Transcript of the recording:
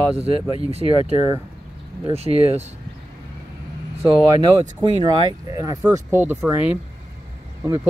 Causes it, but you can see right there, there she is. So I know it's queenright, and I first pulled the frame. Let me pull.